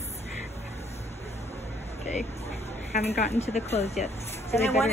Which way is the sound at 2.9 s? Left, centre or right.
Left.